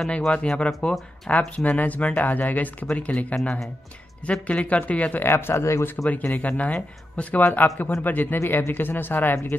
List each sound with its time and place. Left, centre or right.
0.1 s speech: centre
3.3 s speech: centre
4.3 s speech: centre
5.2 s speech: left
6.2 s speech: left